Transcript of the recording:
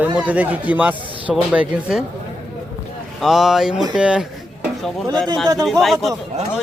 এই মুহূর্তে দেখি কি মাছ স্বপন ভাই কিনছে। এই মুহূর্তে স্বপন ভাইয়ের মাছগুলি ভাই কত?